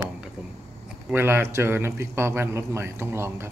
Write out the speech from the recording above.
ลองครับผม เวลาเจอน้ำพริกป้าแว่นรสใหม่ต้องลองครับ